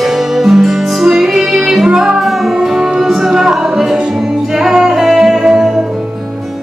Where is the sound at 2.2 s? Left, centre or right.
Centre.